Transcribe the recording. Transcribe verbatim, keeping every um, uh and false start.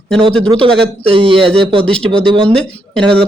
যেন অতি দ্রুত তাকে এই যে দৃষ্টি প্রতিবন্ধী এনাকে।